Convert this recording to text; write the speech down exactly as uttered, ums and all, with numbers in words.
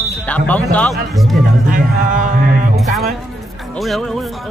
Đạp bóng tốt. Điểm cho đội chủ nhà hai một. Uống đi, uống đi, uống đi.